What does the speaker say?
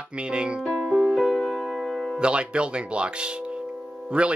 Meaning they're like building blocks. Really